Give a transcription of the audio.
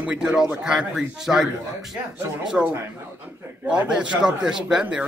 We did all the concrete sidewalks. So all that stuff that's been there.